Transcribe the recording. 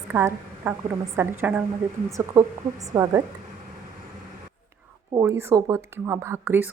नमस्कार, ठाकूर मसाले चॅनलमध्ये तुमचं खूप खूप स्वागत. पोळीसोबत किंवा भाकरी.